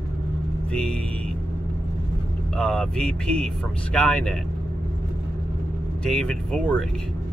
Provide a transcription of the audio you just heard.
The VP from Skynet, David Vorick.